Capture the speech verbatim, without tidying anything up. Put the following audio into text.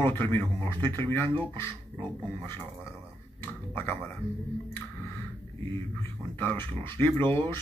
Lo termino, como lo estoy terminando, pues lo pongo más la, la, la, la cámara. Y contaros que los libros.